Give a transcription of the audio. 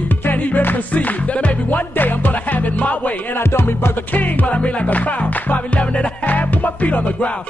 Can't even perceive that maybe one day I'm gonna have it my way. And I don't mean Burger King, but I mean like a crown. 5'11 and a half with my feet on the ground.